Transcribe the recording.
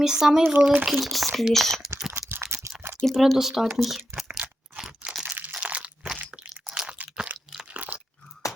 Мій самий великий сквіш. І предостатній.